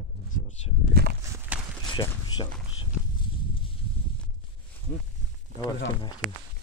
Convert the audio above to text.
صبرت شوف شوف شوف. احكي.